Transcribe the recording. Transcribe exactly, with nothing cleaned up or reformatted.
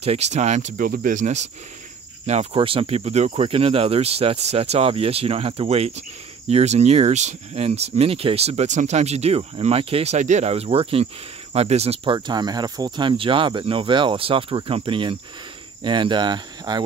Takes time to build a business. Now, of course, some people do it quicker than others. That's, that's obvious. You don't have to wait years and years in many cases, but sometimes you do. In my case, I did. I was working my business part-time. I had a full-time job at Novell, a software company, and, and, uh, I